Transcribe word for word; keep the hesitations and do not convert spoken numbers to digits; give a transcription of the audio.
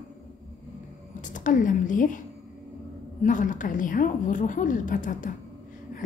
وتتقلى مليح، نغلق عليها ونروحوا للبطاطا.